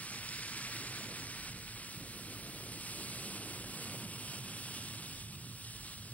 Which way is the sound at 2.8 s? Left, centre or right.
Left.